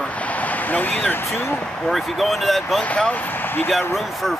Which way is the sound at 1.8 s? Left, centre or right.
Centre.